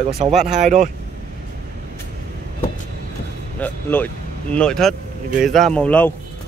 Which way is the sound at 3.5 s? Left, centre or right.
Centre.